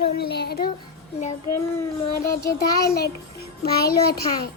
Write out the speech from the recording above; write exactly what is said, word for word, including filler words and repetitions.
લેરું લગ્ન મરજ થાય, બાયલો થાય.